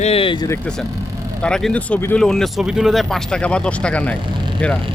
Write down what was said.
এই যে দেখতেছেন, তারা কিন্তু ছবি তুলে, অন্যের ছবি তুলে দেয়, 5 টাকা বা 10 টাকা নেয় এরা।